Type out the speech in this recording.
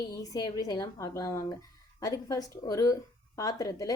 ஈஸியாக எப்படி செய்யலாம் பார்க்கலாம் வாங்க. அதுக்கு ஃபஸ்ட் ஒரு பாத்திரத்தில்.